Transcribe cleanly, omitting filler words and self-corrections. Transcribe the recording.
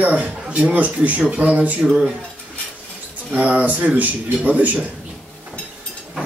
Я немножко еще проанонсирую следующие две подачи.